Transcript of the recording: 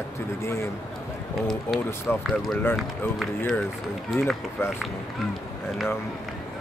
To the game, all the stuff that we learned over the years of being a professional. And